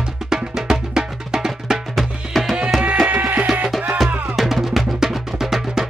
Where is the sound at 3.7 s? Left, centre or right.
Centre.